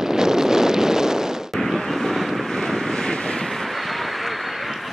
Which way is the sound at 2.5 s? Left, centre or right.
Centre.